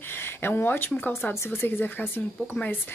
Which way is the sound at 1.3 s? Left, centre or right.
Left.